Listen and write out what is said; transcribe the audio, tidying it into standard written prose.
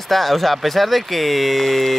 Está, o sea, a pesar de que